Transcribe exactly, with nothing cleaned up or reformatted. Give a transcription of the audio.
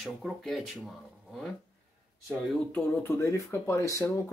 É um croquete, mano. Assim, ó, e o toroto dele fica parecendo um